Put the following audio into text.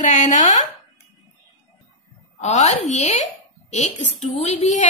रहा है ना? और ये एक स्टूल भी है।